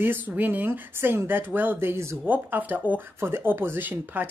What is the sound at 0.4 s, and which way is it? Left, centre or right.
Speech, right.